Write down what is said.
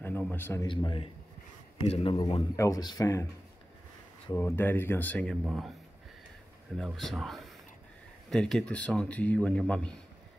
I know my son, he's a number one Elvis fan. So Daddy's gonna sing him an Elvis song. Dedicate this song to you and your mommy.